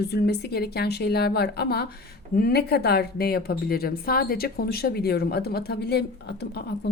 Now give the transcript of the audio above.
Çözülmesi gereken şeyler var ama ne kadar ne yapabilirim? Sadece konuşabiliyorum. Adım.